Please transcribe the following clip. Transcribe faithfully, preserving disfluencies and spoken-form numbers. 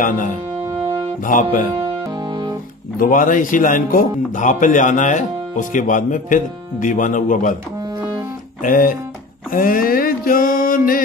आना है, धा पे। दोबारा इसी लाइन को धा पे ले आना है, उसके बाद में फिर दीवाना हुआ बर। ए ए जाने।